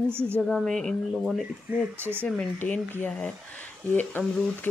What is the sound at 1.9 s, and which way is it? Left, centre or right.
Speech, right.